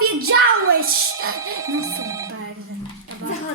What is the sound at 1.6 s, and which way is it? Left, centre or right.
Speech, centre.